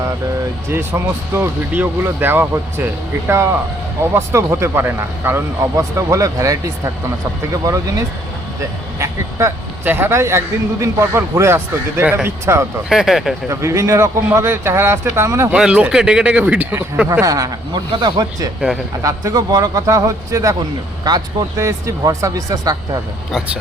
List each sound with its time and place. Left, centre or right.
0.7 s speech: right
6.0 s a man's voice: right
9.8 s speech: right
10.2 s speech: right
12.9 s speech: centre
13.5 s speech: right
15.5 s speech: centre
17.1 s a man's voice: right
17.9 s speech: right
19.0 s a man's voice: right
21.0 s speech: right
21.6 s a man's voice: right